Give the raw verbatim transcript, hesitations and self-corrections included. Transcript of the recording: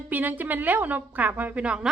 ปีนึงจะเป็นเร็วเนาะค่ะพ่อแม่พี่น้องเนาะ